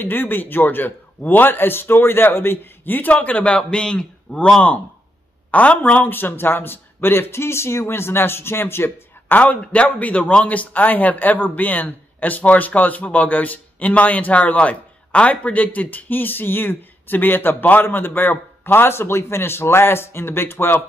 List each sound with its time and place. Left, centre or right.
0.0 s a man's voice: left
3.1 s a man's voice: left
9.3 s a man's voice: left